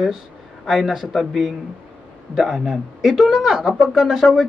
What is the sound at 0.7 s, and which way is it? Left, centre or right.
Speech, centre.